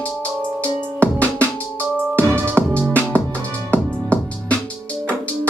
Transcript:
(no speech)